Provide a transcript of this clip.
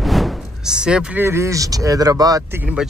Safely reached Hyderabad. 3 बज।